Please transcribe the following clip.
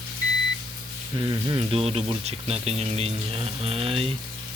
Do double check natin yung linya ay.